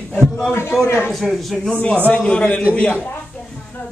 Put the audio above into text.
Esta es la victoria que el Señor nos ha dado Señor, en este aleluya. día.